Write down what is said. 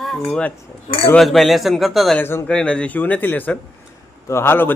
શું વાત છે. ધ્રુવજભાઈ લેસન કરતા હતા, લેસન કરીને હજી શું નથી લેસન. તો હાલો.